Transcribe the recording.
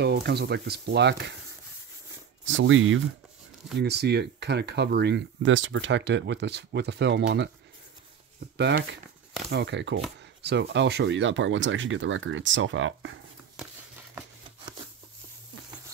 So it comes with like this black sleeve. You can see it kind of covering this to protect it with a film on it. The back. Okay, cool. So I'll show you that part once I actually get the record itself out.